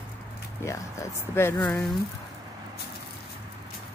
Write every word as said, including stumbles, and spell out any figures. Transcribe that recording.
Yeah, that's the bedroom.